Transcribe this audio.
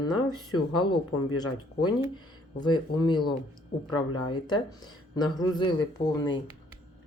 На всю галопом біжать коні, ви уміло управляєте, нагрузили повний.